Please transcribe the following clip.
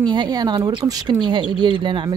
النهائي أنا غنوريكم الشكل النهائي ديالي اللي أنا عملت.